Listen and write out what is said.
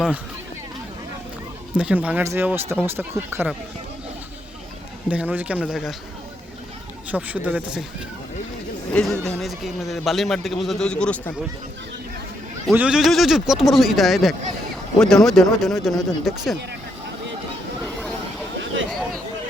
দেখেন ভাঙার যে অবস্থা, অবস্থা খুব খারাপ। দেখেন ওই যে কেমনে জায়গা সব শুদ্ধ যাইতেছে। এই যে দেখেন, এই যে কেমনে বালির মাঠ দিকে বুঝতে, ওই যে গোরস্থান, ওই যে ওই যে ওই যে, ওই যে কত বড় এটা, এই দেখ, ওই দেন ওই দেন ওই দেন ওই দেন ওই দেন, দেখছেন?